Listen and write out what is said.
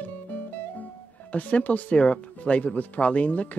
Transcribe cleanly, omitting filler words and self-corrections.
A simple syrup flavored with praline liqueur.